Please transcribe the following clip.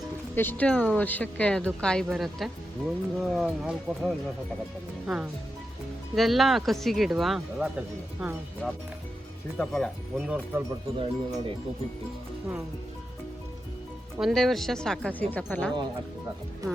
ಎಷ್ಟು ವರ್ಷಕ್ಕೆ ಅದು ಕಾಯಿ ಬರುತ್ತೆ? ಒಂದು 4 ವರ್ಷ 5 ವರ್ಷ ತಗೋತಾರೆ. ಹಾಂ, ಇದೆಲ್ಲ ಕಸಿ ಗಿಡವಾ? ಎಲ್ಲ ಕಸಿ. ಸೀತಾಫಲ ಒಂದು ವರ್ಷದಲ್ಲಿ ಬರ್ತದೆ ಹಣ್ಣು ನೋಡಿ, 250. ಒಂದೇ ವರ್ಷ ಸಾಕಾ ಸೀತಾಫಲ? ಅಷ್ಟು ಸಾಕು.